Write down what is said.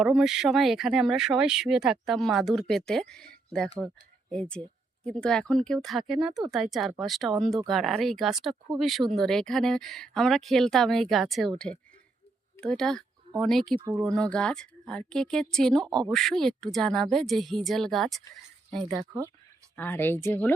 গরমের সময় এখানে আমরা সবাই শুয়ে থাকতাম মাদুর পেতে। দেখো এই যে, কিন্তু এখন কেউ থাকে না তো, তাই চারপাশটা অন্ধকার। আর এই গাছটা খুবই সুন্দর, এখানে আমরা খেলতাম এই গাছে উঠে। তো এটা অনেকই পুরনো গাছ। আর কে কে চেনো অবশ্যই একটু জানাবে যে হিজল গাছ। এই দেখো, আর এই যে হলো।